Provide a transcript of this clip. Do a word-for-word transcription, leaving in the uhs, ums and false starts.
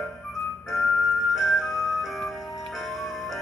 (no speech)